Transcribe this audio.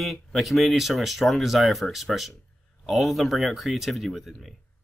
My community is showing a strong desire for expression. All of them bring out creativity within me.